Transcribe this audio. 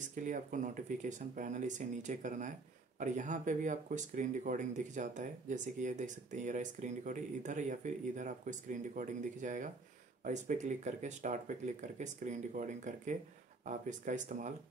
इसके लिए आपको नोटिफिकेशन पैनल इसे नीचे करना है और यहाँ पे भी आपको स्क्रीन रिकॉर्डिंग दिख जाता है। जैसे कि ये देख सकते हैं, ये रहा स्क्रीन रिकॉर्डिंग, इधर या फिर इधर आपको स्क्रीन रिकॉर्डिंग दिख जाएगा और इस पर क्लिक करके स्टार्ट पे क्लिक करके स्क्रीन रिकॉर्डिंग करके आप इसका इस्तेमाल।